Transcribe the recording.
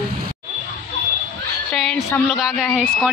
Friends, हम लोग आ गए हैं इस्कॉन।